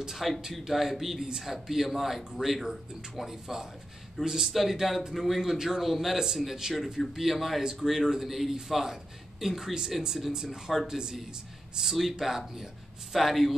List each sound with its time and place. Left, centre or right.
0.0 s a man's voice: centre
7.0 s a man's voice: centre